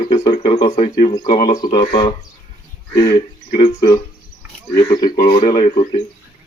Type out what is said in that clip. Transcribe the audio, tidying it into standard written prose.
Sir करत असायचे. मुक्कामाला सुद्धा आता ते इकडेच येत होते, कोळवड्याला येत होते.